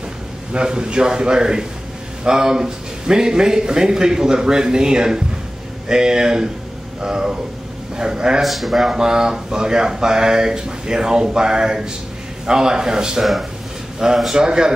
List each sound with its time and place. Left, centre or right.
0.5 s a man's voice: right
8.4 s speech: centre
8.8 s speech: centre
13.2 s speech: centre
13.9 s a man's voice: centre